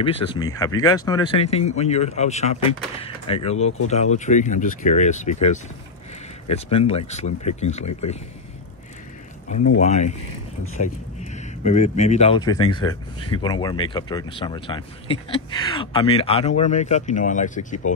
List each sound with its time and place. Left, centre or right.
0.0 s speech: centre
3.5 s speech: left
3.9 s speech: centre
9.8 s speech: centre
11.3 s speech: centre